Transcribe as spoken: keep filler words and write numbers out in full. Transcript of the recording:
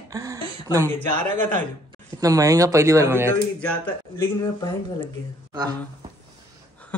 इतना जा रहा था जो इतना महंगा पहली बार मंगाया। कभी जाता, लेकिन मेरा पैंट में लग गया। हाँ।